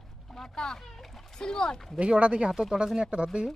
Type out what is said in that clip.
বাটা। Silver. দেখি ওটা দেখি, হাতত ওটা একটা ধর দেখি।